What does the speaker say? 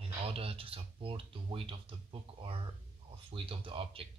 In order to support the weight of the book or of weight of the object.